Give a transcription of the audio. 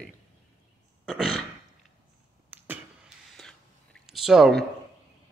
So,